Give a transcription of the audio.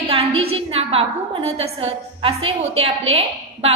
गांधीजींना बापू म्हणत असत. असे होते आपले.